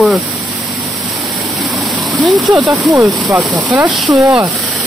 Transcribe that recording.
Ну ничего, так моют пока. Хорошо.